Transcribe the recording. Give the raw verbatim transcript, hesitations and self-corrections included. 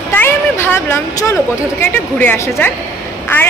তাই আমি ভাবলাম চলো কোথাও থেকে একটা ঘুরে আসা যাক। আর